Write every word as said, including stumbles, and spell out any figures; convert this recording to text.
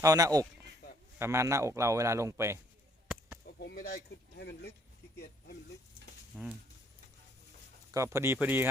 เท่าหน้าอก ประมาณหน้าอกเราเวลาลงไป เพราะผมไม่ได้ขุดให้มันลึกขี้เกียจให้มันลึก อืม ก็พอดีพอดีครับ